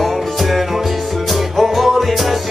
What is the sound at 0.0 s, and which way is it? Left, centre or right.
Music, centre.